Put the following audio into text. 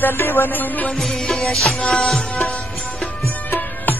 لیونی مینې اشنا.